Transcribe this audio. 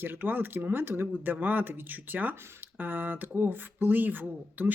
Ритуали, такі моменти, вони будуть давати відчуття такого впливу, тому